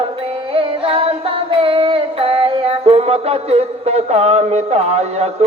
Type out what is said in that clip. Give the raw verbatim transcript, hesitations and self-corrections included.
వేదాంత వేదాయ. సుముఖ చిత్త కామితాయ.